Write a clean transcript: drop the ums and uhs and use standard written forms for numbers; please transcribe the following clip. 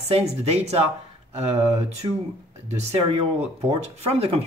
Sends the data to the serial port from the computer.